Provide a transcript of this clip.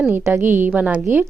ನೀಟಾಗಿ ಈವನ್ ಆಗಿ.